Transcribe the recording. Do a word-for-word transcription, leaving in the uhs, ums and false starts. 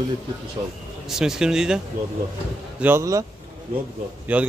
Yetmish olti. Ismingiz kim deydi? Yodgor. Ziyodulla? Yodgor. Yodgor.